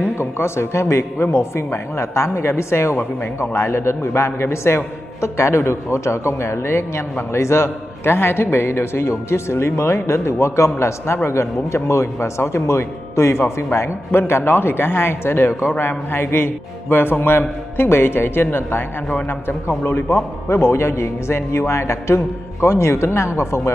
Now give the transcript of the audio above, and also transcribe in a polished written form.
Cũng có sự khác biệt với một phiên bản là 8 megapixel và phiên bản còn lại lên đến 13 megapixel. Tất cả đều được hỗ trợ công nghệ lấy nét nhanh bằng laser. Cả hai thiết bị đều sử dụng chip xử lý mới đến từ Qualcomm là Snapdragon 410 và 610 tùy vào phiên bản. Bên cạnh đó thì cả hai sẽ đều có RAM 2GB. Về phần mềm, thiết bị chạy trên nền tảng Android 5.0 Lollipop với bộ giao diện Zen UI đặc trưng, có nhiều tính năng và phần mềm.